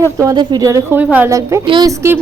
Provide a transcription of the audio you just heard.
তোমাদের ভিডিওটা খুবই ভালো লাগবে, কেউ স্কিপ।